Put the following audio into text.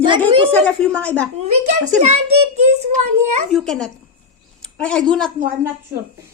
Nilagay ko sa ref yung mga iba. We can plant it this one here. You cannot. I do not know. I'm not sure.